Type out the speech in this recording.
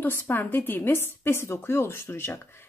Endosperm dediğimiz besi dokuyu oluşturacak.